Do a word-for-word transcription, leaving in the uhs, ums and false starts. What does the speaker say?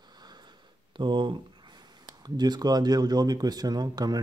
तो जिसको आज जो भी क्वेश्चन हो, कमेंट।